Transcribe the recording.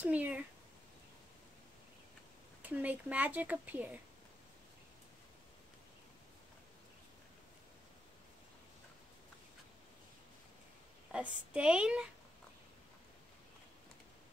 Smear can make magic appear. A stain.